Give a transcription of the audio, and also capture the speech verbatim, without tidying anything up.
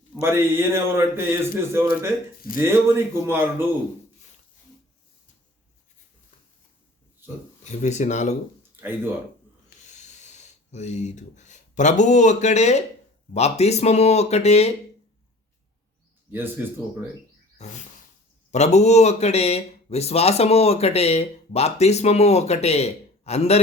మరి ఈయన ఎవరు అంటే, యేసుక్రీస్తు ఎవరంటే దేవుని కుమారుడు. ఎఫెసీ నాలుగు ఐదు ఆరు. ఐదు. ప్రభువు ఒక్కడే, బాప్తిస్మము ఒక్కటే. యేసుక్రీస్తు ఒకడే. ప్రభువు ఒక్కడే, విశ్వాసము ఒక్కటే, బాప్తిస్మము ఒక్కటే, అందరి.